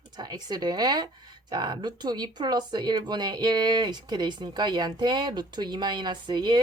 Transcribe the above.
자, x를 자, 루트 2 플러스 1분의 1 이렇게 돼 있으니까 얘한테 루트 2 마이너스 1.